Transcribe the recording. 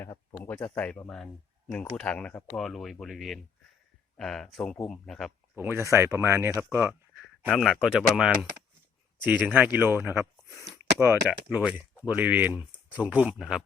นะครับ ผมก็จะใส่ประมาณ1คู่ถังนะครับ ก็โรยบริเวณ ทรงพุ่มนะครับ ผมก็จะใส่ประมาณนี้ครับ ก็ น้ำหนักก็จะประมาณ 4-5 กิโลนะครับ ก็จะโรยบริเวณทรงพุ่มนะครับ